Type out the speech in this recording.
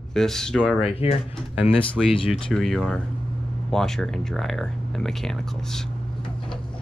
This door right here, and this leads you to your washer and dryer and mechanicals.